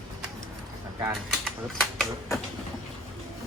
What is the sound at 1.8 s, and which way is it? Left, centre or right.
Speech, centre.